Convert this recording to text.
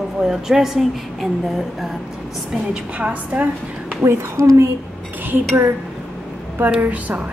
Oil dressing and the spinach pasta with homemade caper butter sauce.